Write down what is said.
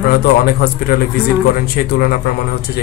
আপনারা তো অনেক হসপিটালে ভিজিট করেন, সেই তুলনায় আপনার মনে হচ্ছে যে